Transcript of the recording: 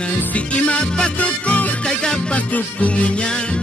Si imapas tukun, haykapas tukunña.